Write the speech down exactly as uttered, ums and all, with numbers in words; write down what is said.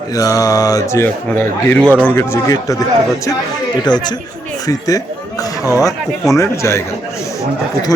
আহ, যে আপনারা গেরুয়া রঙের যে গেটটা দেখতে পাচ্ছেন, এটা হচ্ছে ফ্রিতে খাওয়ার কুপনের জায়গা। প্রথমে।